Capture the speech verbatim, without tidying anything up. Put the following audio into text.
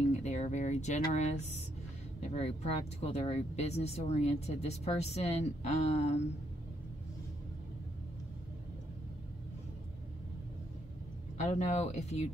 They are very generous. They're very practical. They're very business oriented. This person, um, I don't know if you